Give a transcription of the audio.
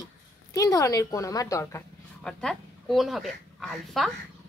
তিন ধরনের কোণ আমার দরকার, অর্থাৎ কোণ হবে আলফা,